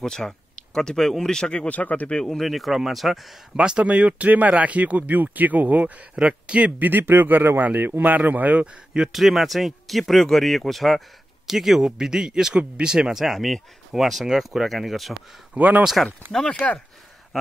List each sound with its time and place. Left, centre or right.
0.0 s speech: centre
1.7 s speech: left
2.0 s speech: centre
2.3 s speech: centre
3.5 s speech: centre
6.1 s speech: right
6.8 s speech: right
9.1 s speech: centre
13.2 s speech: centre
15.5 s speech: right
16.3 s speech: centre